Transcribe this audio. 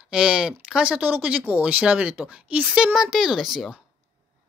会社登録事項を調べると1000万程度ですよ。